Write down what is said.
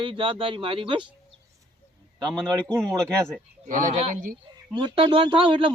એ જવાબદારી મારી બસ. તમને વળી કોણ ઓળખે છે? એલા જગનજી. મોટા ડોન થાવ એટલે.